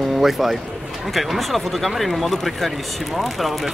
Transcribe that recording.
Wi-Fi. Ok, ho messo la fotocamera in un modo precarissimo, però vabbè,